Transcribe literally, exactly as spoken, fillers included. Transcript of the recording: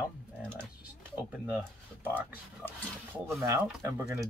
And I just open the, the box, and I'm gonna pull them out, and we're gonna